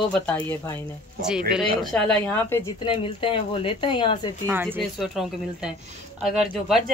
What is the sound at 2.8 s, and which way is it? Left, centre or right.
Speech, left.